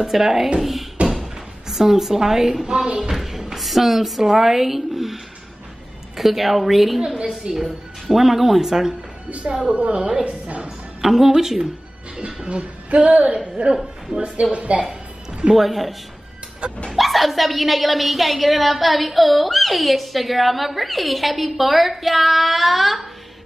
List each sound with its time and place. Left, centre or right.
0.0 s a woman's voice: centre; by 3.1 s right
3.1 s a woman's voice: centre
7.5 s a woman's voice: right
8.1 s a woman's voice: centre
9.5 s a woman's voice: right
11.0 s a woman's voice: centre
12.4 s music: right
13.6 s a woman's voice: right
14.5 s a woman's voice: right
15.5 s a woman's voice: centre
16.9 s a woman's voice: centre